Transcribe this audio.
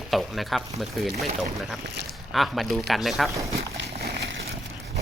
ตกนะครับ เมื่อคืนไม่ตกนะครับอ่ะมาดูกันนะครับ